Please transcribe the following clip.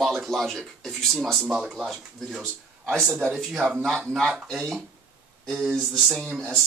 Symbolic logic. If you see my symbolic logic videos, I said that if you have not not A is the same as